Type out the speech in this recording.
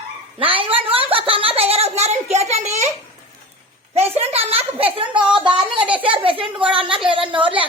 నా ఇవ్వండి వాళ్ళకి వస్తున్నా తయారవుతున్నారండి. కేటండి ప్రెసిడెంట్ అన్నాక ప్రెసిడెంట్ దారిని కట్టేసారు. ప్రెసిడెంట్ కూడా అన్నాక లేదండి, నోరు.